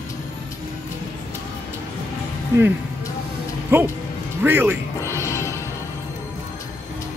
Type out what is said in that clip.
Oh, really?